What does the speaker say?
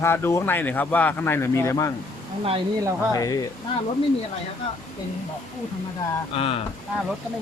พาดูข้างในหน่อยครับว่าข้างในเนี่ยมีอะไรมั่ง ข้างในนี่เราก็ โอเคพี่ หน้ารถไม่มีอะไรครับก็เป็นเบาะคู่ธรรมดา อ่า หน้ารถก็ไม่